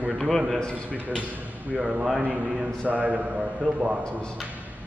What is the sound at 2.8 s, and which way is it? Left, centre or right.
Speech, right.